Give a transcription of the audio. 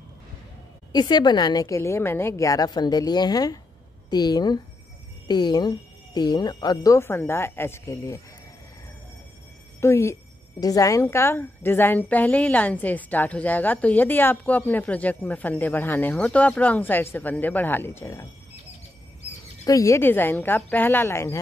इसे बनाने के लिए मैंने 11 फंदे लिए हैं, 3 3 3 और 2 फंदा एच के लिए। तो डिज़ाइन पहले ही लाइन से स्टार्ट हो जाएगा। तो यदि आपको अपने प्रोजेक्ट में फंदे बढ़ाने हो तो आप रॉन्ग साइड से फंदे बढ़ा लीजिएगा। तो ये डिज़ाइन का पहला लाइन है।